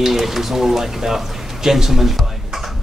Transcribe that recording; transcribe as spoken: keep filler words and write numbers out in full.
Is all like about gentleman drivers.